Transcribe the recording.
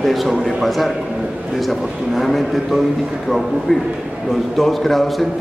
De sobrepasar, como desafortunadamente todo indica que va a ocurrir, los 2 grados centígrados.